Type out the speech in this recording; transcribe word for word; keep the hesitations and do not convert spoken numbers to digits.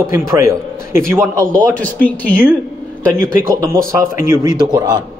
Up in prayer. If you want Allah to speak to you, then you pick up the Mus'haf and you read the Quran.